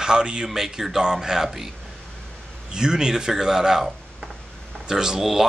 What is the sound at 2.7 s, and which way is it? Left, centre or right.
Speech, centre.